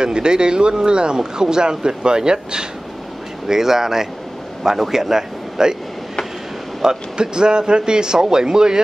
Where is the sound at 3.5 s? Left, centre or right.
Centre.